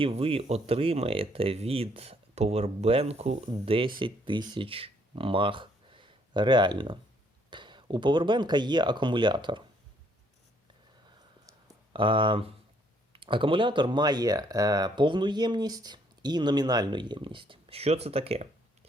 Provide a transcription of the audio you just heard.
Ви отримаєте від повербенку 10 тисяч мах реально? У повербенка є акумулятор. Акумулятор має повну ємність і номінальну ємність. Що це таке?